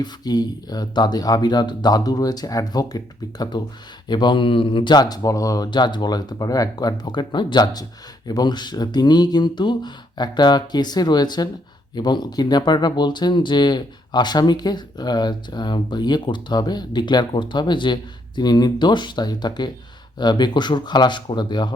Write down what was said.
কি তাদের আবিরার দাদু রয়েছে অ্যাডভোকেট বিখ্যাত এবং জাজ বলা যেতে পারে, অ্যাডভোকেট নয়, জাজ। এবং তিনি কিন্তু একটা কেসে রয়েছেন এবং কিডন্যাপাররা বলছেন যে আসামিকে ইয়ে করতে হবে, ডিক্লেয়ার করতে হবে যে তিনি নির্দোষ, তাই তাকে বেকসুর খালাস করে দেওয়া।